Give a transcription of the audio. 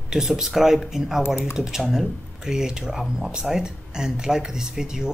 To subscribe in our YouTube channel, create your own website, and like this video.